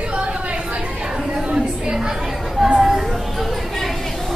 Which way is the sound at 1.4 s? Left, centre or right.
Centre.